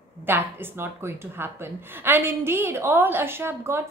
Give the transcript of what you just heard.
That is not going to happen. And indeed, all Ashab got